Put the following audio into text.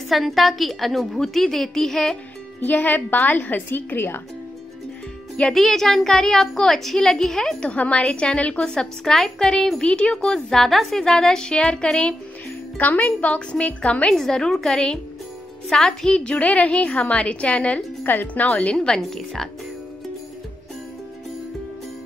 प्रसन्नता की अनुभूति देती है यह बाल हंसी क्रिया। यदि ये जानकारी आपको अच्छी लगी है तो हमारे चैनल को सब्सक्राइब करें, वीडियो को ज़्यादा से ज़्यादा शेयर करें, कमेंट बॉक्स में कमेंट ज़रूर करें। साथ ही जुड़े रहें हमारे channel Kalpana all in one के साथ।